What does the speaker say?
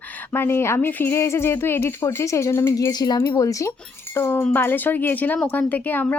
মানে আমি ফিরে এসে যেহেতু এডিট করছি সেই জন্য আমি গিয়েছিলামই বলছি। তো বালেশ্বর গিয়েছিলাম, ওখান থেকে আমরা।